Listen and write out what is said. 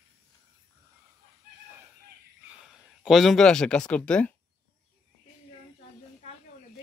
কয়জন করে আসে কাজ করতে?